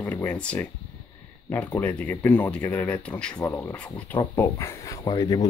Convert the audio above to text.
Frequenze narcoletiche e ipnotiche dell'elettroencefalografo. Purtroppo, come avete potuto